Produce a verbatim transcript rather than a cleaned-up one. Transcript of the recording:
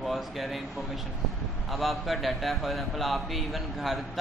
कह रहे हैं इंफॉर्मेशन। अब आपका डाटा है, फॉर एग्जांपल आपके इवन घर।